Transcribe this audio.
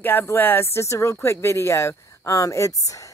God bless. Just a real quick video. It's